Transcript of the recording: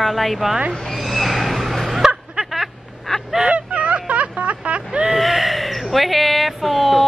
Our lay-by. We're here for